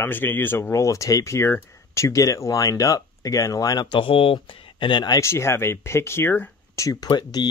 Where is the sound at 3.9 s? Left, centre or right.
Left.